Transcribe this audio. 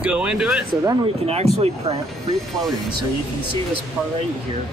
Go into it. So then we can actually print free floating. So you can see this part right here.